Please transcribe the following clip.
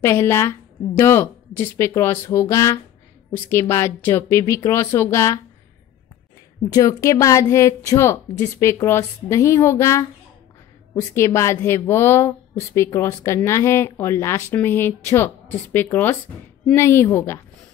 पहला द जिस पे क्रॉस होगा, उसके बाद ज पे भी क्रॉस होगा, ज के बाद है छ जिस पे क्रॉस नहीं होगा, उसके बाद है व, उस पे क्रॉस करना है, और लास्ट में है छ जिस पे क्रॉस नहीं होगा।